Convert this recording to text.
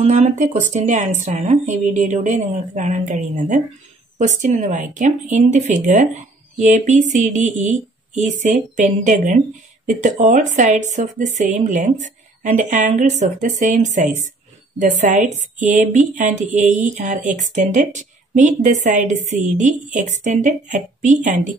മൂന്നാമത്തെ ക്വസ്റ്റ്യന്റെ ആൻസറാണ് ഈ വീഡിയോയിലൂടെ നിങ്ങൾക്ക് കാണാൻ കഴിയുന്നത്. Question എന്ന് വായിക്കാം. In the figure ABCDE is a pentagon with all sides of the same length and angles of the same size. The sides AB and AE are extended. Meet the side CD extended at P and